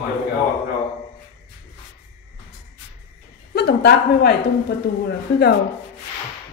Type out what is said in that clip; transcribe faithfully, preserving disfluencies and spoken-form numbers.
มันต้องตัดไปไว้ตรงประตูน่ะคือเก่า